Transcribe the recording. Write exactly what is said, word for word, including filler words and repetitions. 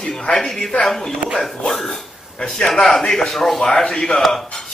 景还历历在目，犹在昨日。现在那个时候我还是一个。